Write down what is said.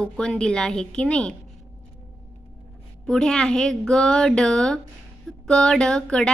चौकोन दिला आहे की नाही. पुढे आहे ग ड क ड कडा.